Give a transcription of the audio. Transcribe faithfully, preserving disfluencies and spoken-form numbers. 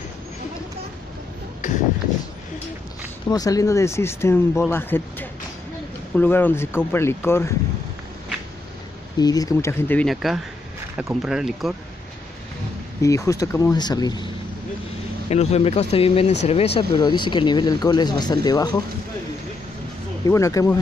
Estamos saliendo de Systembolaget, un lugar donde se compra licor. Y dice que mucha gente viene acá a comprar licor. Y justo acabamos de salir. En los supermercados también venden cerveza, pero dice que el nivel de alcohol es bastante bajo. Y bueno, acá hemos